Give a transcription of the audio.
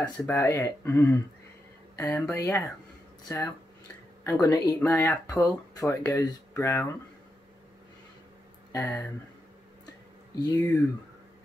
That's about it. But yeah, so I'm gonna eat my apple before it goes brown. You.